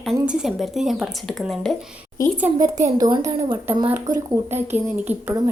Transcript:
5 ചെമ്പരത്തി ഞാൻ പറിച്ചെടുക്കുന്നുണ്ട്. ഈ ചെമ്പരത്തി എന്തുകൊണ്ടാണ് വട്ടന്മാർക്കൊരു കൂട്ടാക്കിയെന്ന് എനിക്കിപ്പോഴും.